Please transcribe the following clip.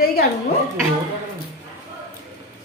ଦେଇକି ଆଣୁନୁ।